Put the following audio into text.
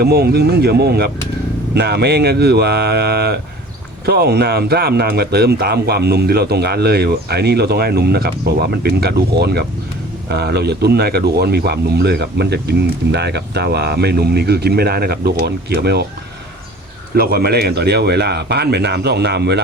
ชั่วโมงถึง 1 ชั่วโมงครับ น้ำแห้งก็คือว่า สองน้ำสามน้ำก็เติมตามความนุ่มที่เราต้องการเลยไอ้นี่เราต้องให้นุ่มนะครับเพราะว่ามันเป็นกระดูกอ่อนครับ เราจะตุ้นในกระดูกอ่อนมีความนุ่มเลยครับมันจะกินได้ครับถ้าว่าไม่นุ่มนี่คือกินไม่ได้นะครับดูกอ่อนเกี่ยวไม่ออก เราค่อยมาเล่นกันต่อเดียวเวลาผ่านไปน้ำสองน้ำเวลา